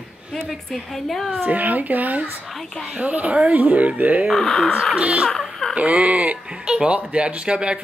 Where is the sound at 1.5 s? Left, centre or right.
Right.